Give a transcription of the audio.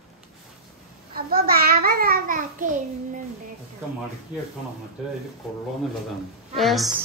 അപ്പൊ ബാബ പാക്ക് ചെയ്യുന്നുണ്ട്. ഒക്കെ മടക്കി വെക്കണം, മറ്റേ അതിൽ കൊള്ളോന്നുള്ളതാണ്. യെസ്.